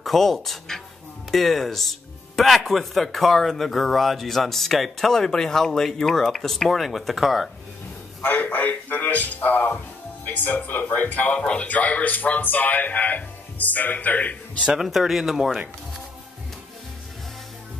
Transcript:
Colt is back with the car in the garage. He's on Skype. Tell everybody how late you were up this morning with the car. I finished, except for the brake caliper on the driver's front side at 7:30. 7:30 in the morning.